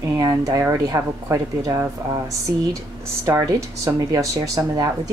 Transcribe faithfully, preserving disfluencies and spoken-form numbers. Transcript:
And I already have a, quite a bit of uh, seed started, so maybe I'll share some of that with you.